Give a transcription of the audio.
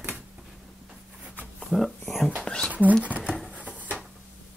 Well, you have this one.